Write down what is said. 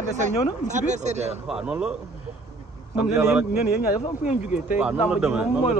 Adversaire ñëw na mu ci biir. Ok, waaw, noonu la. Moom nee na yéen ñaar dafa am fu ngeen jógee te Waaw, noonu la demee. làmb ji moom mooy.